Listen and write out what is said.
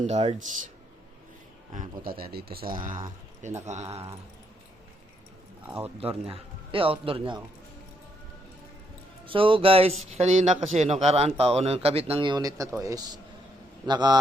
Standards. Punta tayo dito sa pinaka outdoor niya. Eh, outdoor niya, oh. So guys, kanina kasi nung karaan pa o nung kabit ng unit na to is naka